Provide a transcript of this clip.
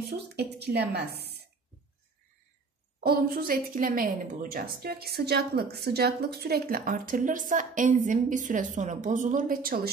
Olumsuz etkilemez. Olumsuz etkilemeyeni bulacağız. Diyor ki sıcaklık sürekli artırılırsa enzim bir süre sonra bozulur ve çalışmaz.